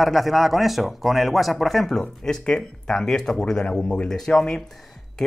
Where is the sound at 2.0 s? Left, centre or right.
Centre.